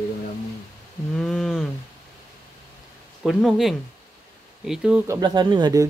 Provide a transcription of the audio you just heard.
Penuh geng. Itu kat belah sana ada.